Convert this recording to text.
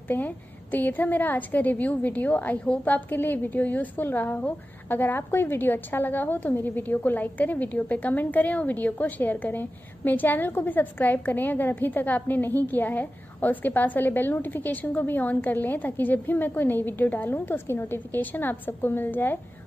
हैं। तो ये था मेरा आज का review video. I hope आपके लिए वीडियो यूज़फुल रहा हो। अगर आपको ये वीडियो अच्छा लगा हो तो मेरी वीडियो को लाइक करें, वीडियो पे कमेंट करें और वीडियो को शेयर करें। मेरे चैनल को भी सब्सक्राइब करें अगर अभी तक आपने नहीं किया है, और उसके पास वाले बेल नोटिफिकेशन को भी ऑन कर लें ताकि जब भी मैं कोई नई वीडियो डालूँ तो उसकी नोटिफिकेशन आप सबको मिल जाए।